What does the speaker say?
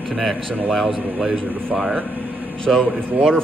Connects and allows the laser to fire. So if water